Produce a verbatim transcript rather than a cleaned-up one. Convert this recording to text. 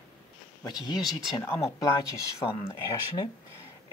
Wat je hier ziet zijn allemaal plaatjes van hersenen.